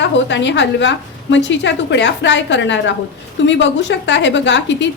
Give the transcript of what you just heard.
आहोत आणि हलवा मच्छीच्या तुकड्या फ्राय करणार आहोत. तुम्ही बघू शकता, हे बघा किती.